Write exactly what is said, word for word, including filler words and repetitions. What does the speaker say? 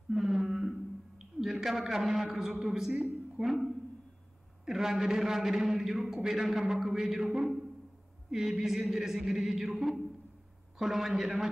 Jalqaba qaamni Microsoft Office kun irraan gadee irraan gadee inni jiru, qubeedhaan kan bakka bu'ee jiru kun, A B C jedhee siin gadi jiru kun column jedhama.